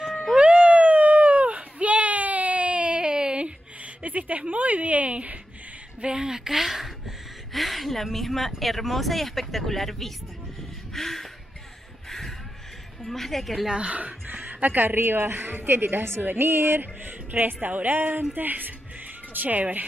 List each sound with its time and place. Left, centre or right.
0.4 s a sound: right
5.9 s a woman's voice: right; by 10.1 s centre
10.9 s a sound: centre
12.1 s shuffle: centre
13.0 s speech: centre
13.8 s a woman's voice: right
16.2 s speech: right
17.3 s a woman's voice: right